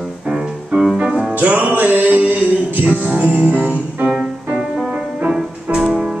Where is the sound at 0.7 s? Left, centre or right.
Centre.